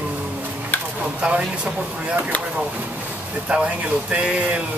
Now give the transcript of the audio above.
Nos contabas en esa oportunidad que, bueno, estabas en el hotel.